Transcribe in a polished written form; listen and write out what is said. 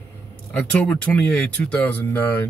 October 28, 2009.